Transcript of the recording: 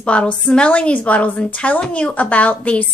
Bottles, smelling these bottles and telling you about these.